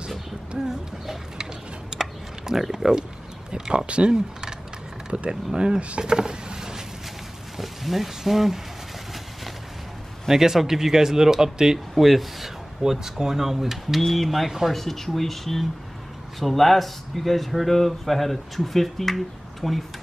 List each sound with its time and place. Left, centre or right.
0.7 s a sound: centre
2.7 s speech: right
3.7 s speech: right
4.1 s speech: right
5.8 s speech: right
6.0 s a sound: right
7.5 s speech: centre
10.3 s speech: centre
11.9 s a sound: centre
12.9 s speech: centre
14.0 s speech: centre